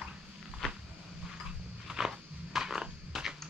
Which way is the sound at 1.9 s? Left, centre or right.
Centre.